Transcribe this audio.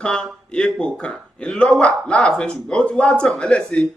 Kan ipò kan ńlọ́wà láàfin, ṣùgbọ́n ó ti wá tàn mọ́lẹ̀ sí.